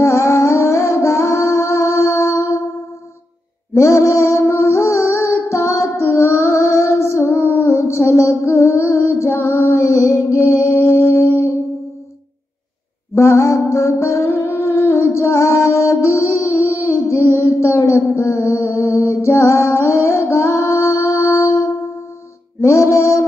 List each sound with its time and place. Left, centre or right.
0.0 s music: left
3.8 s music: left
13.1 s music: left
16.8 s a sound: left
22.6 s music: left